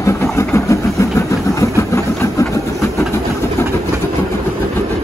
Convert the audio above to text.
(no speech)